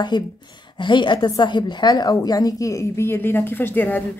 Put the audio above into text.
هيئة صاحب الحال، أو يعني كيبين لنا كيفاش داير هذا.